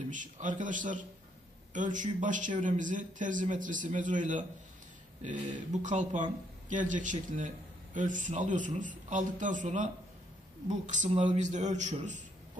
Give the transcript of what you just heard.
Demiş. Arkadaşlar, ölçüyü baş çevremizi terzi metresi mezurayla bu kalpağın gelecek şekline ölçüsünü alıyorsunuz. Aldıktan sonra bu kısımları biz de ölçüyoruz.